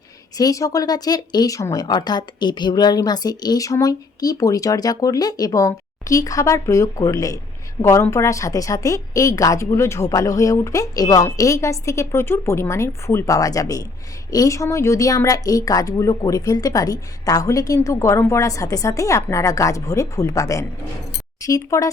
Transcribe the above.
সেই সকল গাছের এই সময় অর্থাৎ এই ফেব্রুয়ারি মাসে এই সময় কি পরিচর্যা করলে এবং কি খাবার প্রয়োগ করলে গরম পড়ার সাথে সাথে এই গাছগুলো ঝোপালো হয়ে উঠবে এবং এই গাছ থেকে প্রচুর পরিমাণের ফুল পাওয়া যাবে। এই সময় যদি আমরা এই কাজগুলো করে ফেলতে পারি তাহলে কিন্তু গরম পড়ার সাথে সাথেই আপনারা গাছ ভরে ফুল পাবেন। শীত পড়ার